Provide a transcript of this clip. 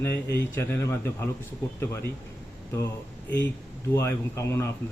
এই চ্যানেলের মাধ্যমে ভালো কিছু করতে পারি। তো এই দোয়া এবং কামনা আপনাদের।